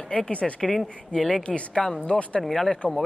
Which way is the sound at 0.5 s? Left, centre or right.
Centre.